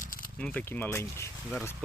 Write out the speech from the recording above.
Ну, такі маленькі. Зараз.